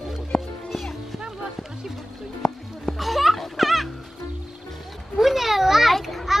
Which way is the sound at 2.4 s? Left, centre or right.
Centre.